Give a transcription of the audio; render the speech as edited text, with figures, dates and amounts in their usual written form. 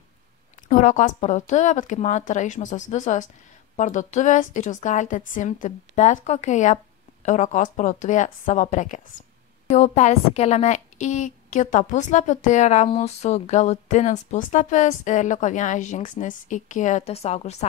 Eurocost parduotuvę, bet kaip matote, yra išmestos visos parduotuvės ir jūs galite atsiimti bet kokioje Eurocost parduotuvėje savo prekes. Jau persikeliame į kitą puslapį, tai yra mūsų galutinis puslapis ir liko vienas žingsnis iki tiesiog.